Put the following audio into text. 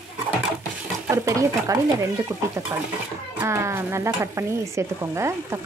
ஒரு பெரிய தக்காளி இல்லை 2 குட்டி தக்காளி நல்லா கட் பண்ணி சேர்த்துக்கோங்க.